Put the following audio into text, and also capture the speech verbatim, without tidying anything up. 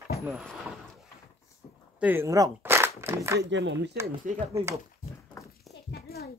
Te ngrong. Misi je mo misi misi kat dui bok. Kat loi.